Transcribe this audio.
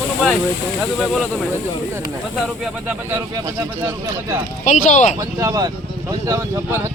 ભાઈ, રાજુભાઈ, બોલો તમે. 50 રૂપિયા, 50, 50 રૂપિયા, 50, 50 રૂપિયા, 50. 55. 55, 55, 56.